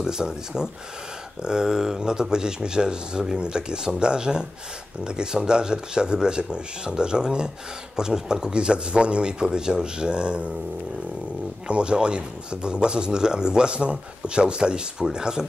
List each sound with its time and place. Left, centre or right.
0.0 s speech: centre
11.6 s speech: centre